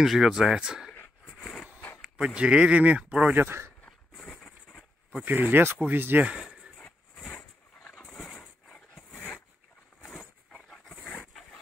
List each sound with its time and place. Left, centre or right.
0.0 s speech: centre
1.2 s a sound: centre
2.1 s speech: centre
3.3 s speech: right
4.3 s a sound: centre
5.2 s speech: right
7.2 s a sound: centre
8.0 s dog: centre
9.1 s zipper: left